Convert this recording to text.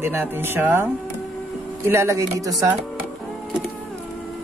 Natin siyang ilalagay dito sa